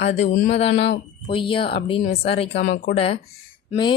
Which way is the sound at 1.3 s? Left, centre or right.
Left.